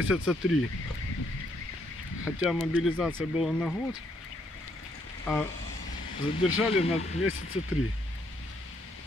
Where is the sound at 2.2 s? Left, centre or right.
Centre.